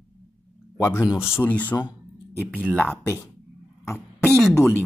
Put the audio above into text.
W ap jwenn yon solisyon epi lapè. Anpil doliv.